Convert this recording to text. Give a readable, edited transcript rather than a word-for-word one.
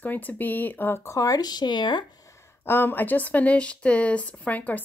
Going to be a card share. I just finished this Frank Garcia.